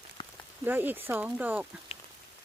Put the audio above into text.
เหลืออีกสองดอก